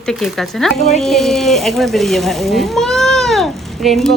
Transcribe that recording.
একটা কেক আছে না? একবারে বেরিয়ে যাবে। ও মা, রেনবো।